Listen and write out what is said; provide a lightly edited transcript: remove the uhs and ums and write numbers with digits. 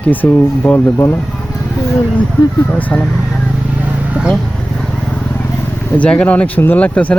কিছু বলবে, বলো। ও, সালাম। ও, এই জায়গাটা অনেক সুন্দর লাগতেছে।